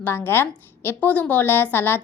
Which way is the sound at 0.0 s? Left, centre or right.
Left.